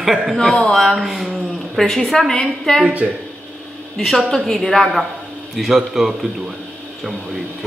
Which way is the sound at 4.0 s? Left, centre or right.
Centre.